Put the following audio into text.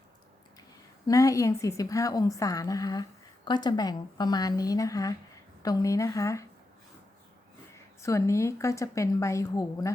หน้าเอียง 45 องศานะคะ ก็จะแบ่งประมาณนี้นะคะ ตรงนี้นะคะ ส่วนนี้ก็จะเป็นใบหูนะ